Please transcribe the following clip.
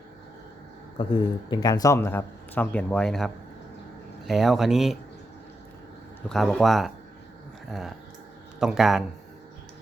ก็คือเป็นการซ่อมนะครับ ซ่อมเปลี่ยนไว้นะครับ แล้วคราวนี้ ลูกค้าบอกว่า ต้องการ